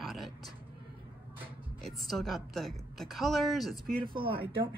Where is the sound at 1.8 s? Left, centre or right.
Centre.